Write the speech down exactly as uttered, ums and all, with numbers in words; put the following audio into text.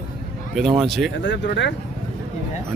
పెద్ద మనిషి. ఎంత చెప్తున్నాడే?